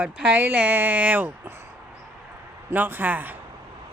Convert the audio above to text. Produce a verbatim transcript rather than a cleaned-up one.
อดภัยแล้ว เนาะค่ะ